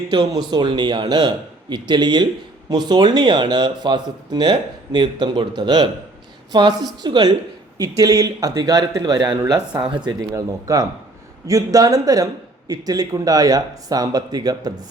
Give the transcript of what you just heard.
Benito മുസോളിനിയാണ്. ഇറ്റലിയിൽ മുസോളിനിയാണ് ഫാസിസത്തിന് നേതൃത്വം കൊടുത്തത്. ഫാസിസ്റ്റുകൾ ഇറ്റലിയിൽ അധികാരത്തിൽ വരാനുള്ള സാഹചര്യങ്ങൾ നോക്കാം. യുദ്ധാനന്തരം ഇറ്റലിക്കുണ്ടായ സാമ്പത്തിക